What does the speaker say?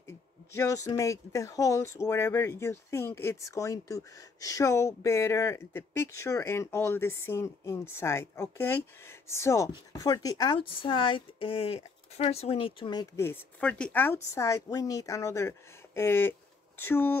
Just make the holes wherever you think it's going to show better the picture and all the scene inside. Okay, so for the outside, first we need to make this. For the outside, we need another two.